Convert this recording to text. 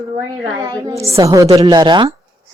సహోదరులారా,